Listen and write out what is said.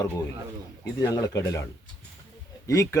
മാർഗവുമില്ല. ഇത് ഞങ്ങളെ കടലാണ്. ഈ.